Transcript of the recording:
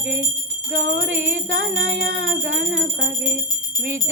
Gauri ತನಯ ಗಣಪಗೆ.